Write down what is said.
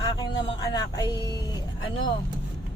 Aking namang anak ay ano,